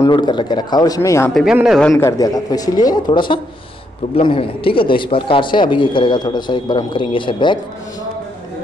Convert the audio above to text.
Download कर के रखा और इसमें यहाँ पे भी हमने रन कर दिया था, तो इसीलिए थोड़ा सा प्रॉब्लम है, ठीक है। तो इस प्रकार से अभी ये करेगा, थोड़ा सा एक बार हम करेंगे इसे बैक।